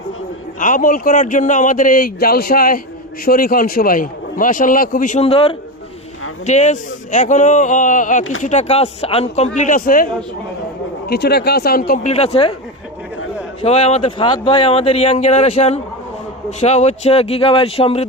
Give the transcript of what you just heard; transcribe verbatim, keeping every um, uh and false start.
আমল করার জন্য আমাদের এই জালসায় শরিক হন সবাই। মাশাল্লাহ, খুবই সুন্দর। টেস এখনো আহ, কিছুটা কাজ আনকমপ্লিট আছে, কিছুটা কাজ আনকমপ্লিট আছে। সবাই আমাদের ফাহাদ ভাই, আমাদের ইয়াং জেনারেশন সব হচ্ছে গিগাবাইট সমৃদ্ধ।